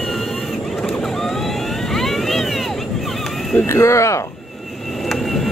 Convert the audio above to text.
Good girl.